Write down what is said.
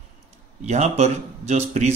यहाँ पर जो